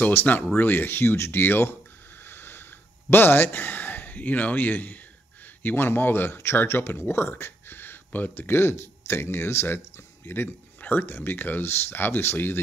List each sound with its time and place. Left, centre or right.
0.0 s speech: left
2.2 s a sound: left
3.1 s speech: left